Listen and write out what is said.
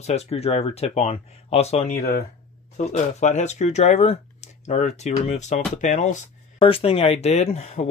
Head screwdriver tip on. Also, I need a flathead screwdriver in order to remove some of the panels. First thing I did